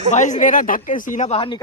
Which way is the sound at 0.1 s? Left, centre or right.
Left.